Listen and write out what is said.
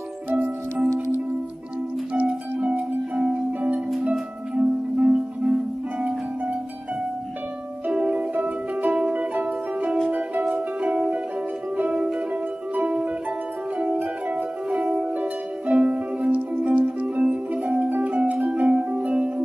(no speech)